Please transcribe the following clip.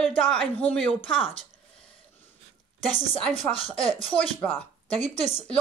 Da ein Homöopath? Das ist einfach furchtbar. Da gibt es